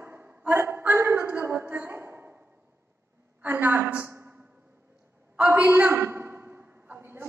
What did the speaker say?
और अन्न मतलब होता है अनाज। अविलंब, अविलंब।